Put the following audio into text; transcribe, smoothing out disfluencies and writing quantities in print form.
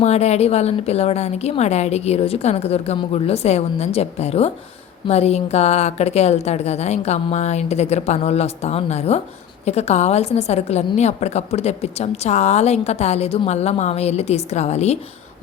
మా డాడీ వాళ్ళని పిలవడానికి మా డాడీకి ఈరోజు కనకదుర్గమ్మ గుడిలో సేవ ఉందని చెప్పారు. మరి ఇంకా అక్కడికే వెళ్తాడు కదా, ఇంకా అమ్మ ఇంటి దగ్గర పనోళ్ళు వస్తూ ఉన్నారు. ఇక కావాల్సిన సరుకులన్నీ అప్పటికప్పుడు తెప్పించాం. చాలా ఇంకా తేలేదు, మళ్ళీ మామయ్య వెళ్ళి తీసుకురావాలి.